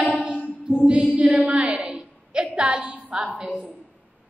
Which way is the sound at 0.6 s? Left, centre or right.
Right.